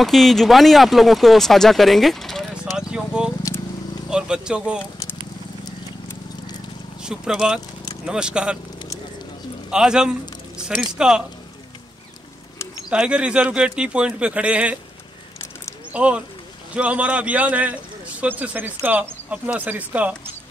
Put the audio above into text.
की जुबानी आप लोगों को साझा करेंगे। हमारे साथियों को और बच्चों को सुप्रभात, नमस्कार। आज हम सरिस्का टाइगर रिजर्व के टी पॉइंट पे खड़े हैं और जो हमारा अभियान है स्वच्छ सरिस्का अपना सरिस्का,